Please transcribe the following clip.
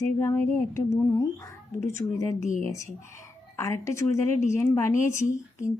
গ্রামেরই একটা বোনু দুটো চুড়িদার দিয়ে গেছে। আরেকটা চুড়িদারের ডিজাইন বানিয়েছি, কিন্তু।